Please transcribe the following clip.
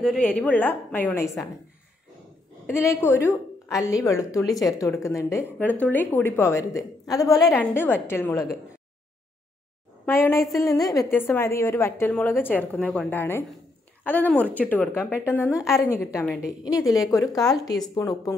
ഇതൊരു എരിവുള്ള മയോണൈസാണ്. ഇതിലേക്ക് ഒരു അല്ലി വെളുത്തുള്ളി ചേർത്ത് കൊടുക്കുന്നുണ്ട്. വെളുത്തുള്ളി കൂടിപ്പോവരുത്. അതുപോലെ 2 വറ്റൽമുളക്. മയോണൈസിൽ നിന്ന് വ്യത്യസ്തമായത് ഈ ഒരു വറ്റൽമുളക് ചേർക്കുന്നത് കൊണ്ടാണ്. അതൊന്ന് മുറിച്ചിട്ട് കൊടുക്കാം, പെട്ടെന്നൊന്ന് അരഞ്ഞു കിട്ടാൻ വേണ്ടി. ഇനി ഇതിലേക്കൊരു 1/4 ടീസ്പൂൺ ഉപ്പും.